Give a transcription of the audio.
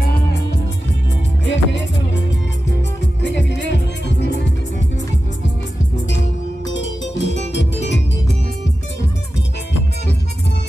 Ahí, Angelito. Venga, video.